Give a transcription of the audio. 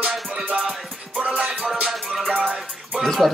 This about